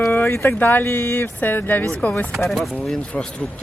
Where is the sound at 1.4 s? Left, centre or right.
Left.